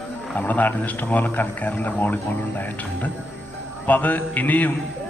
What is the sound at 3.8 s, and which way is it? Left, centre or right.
Speech, left.